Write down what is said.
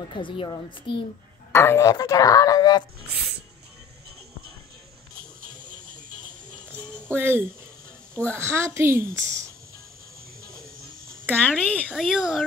Because of your own Steam. I need to get out of this. Whoa, what happened? Gary, are you